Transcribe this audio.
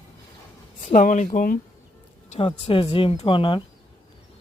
আসসালামু আলাইকুম। এটা হচ্ছে জিএম 2 আনার।